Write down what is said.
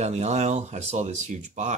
Down the aisle, I saw this huge box.